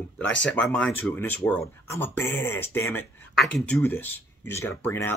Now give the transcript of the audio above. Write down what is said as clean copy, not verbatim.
That I set my mind to in this world. I'm a badass, damn it. I can do this. You just got to bring it out.